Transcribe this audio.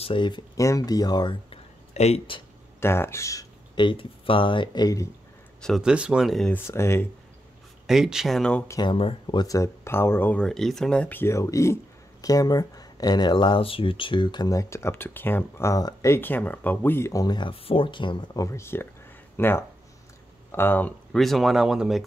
Save NVR 8-8580. So this one is a 8-channel camera with a power over Ethernet PoE camera, and it allows you to connect up to 8 camera, but we only have 4 camera over here. Now, reason why I want to make